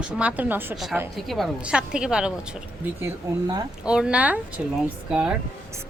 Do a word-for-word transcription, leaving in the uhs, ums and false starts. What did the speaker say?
মাত্র নশো টাকায়। সাত থেকে বারো বছর। সাত থেকে বারো বছর। ফেব্রিকের ওড়না। ওড়না। হচ্ছে লং স্কার্ট।